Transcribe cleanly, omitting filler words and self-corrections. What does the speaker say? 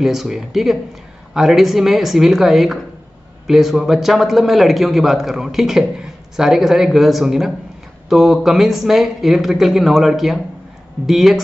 Place हुए हैं, ठीक है। RDC में सिविल का एक प्लेस हुआ। बच्चा मतलब मैं लड़कियों की बात कर रहा हूँ, ठीक है, सारे के सारे गर्ल्स होंगी ना। तो कमिंस में इलेक्ट्रिकल की 9 लड़कियाँ, DX।